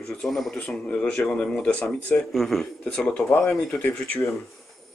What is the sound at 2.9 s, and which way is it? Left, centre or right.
Speech, centre.